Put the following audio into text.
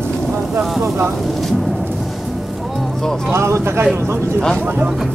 そうそう。ああ、高いの。